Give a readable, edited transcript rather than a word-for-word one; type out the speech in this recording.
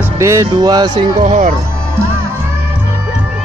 SD 2 Singkohor.